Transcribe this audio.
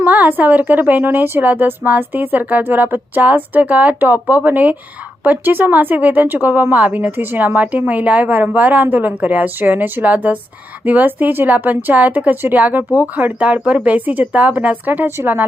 આશા worker બહેનોને છેલ્લા 10 માસથી સરકાર દ્વારા 50% ટોપઅપ અને 2500 માસિક વેતન ચૂકવવામાં આવી નથી, જેના માટે મહિલાએ વારંવાર આંદોલન કર્યા છે અને છેલ્લા 10 દિવસથી જિલ્લા પંચાયત કચેરી આગળ ભૂખ હડતાળ પર બેસી જતા બનાસકાંઠા જિલ્લાના.